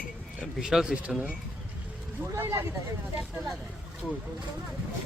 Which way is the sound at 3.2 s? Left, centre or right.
Centre.